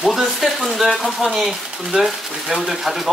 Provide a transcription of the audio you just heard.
모든 스태프분들, 컴퍼니 분들, 우리 배우들 다들.